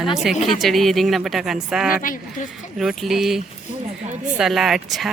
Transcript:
છે ખીચડી, રીંગણા બટાકાનું શાક, રોટલી, સલાડ, છાશ.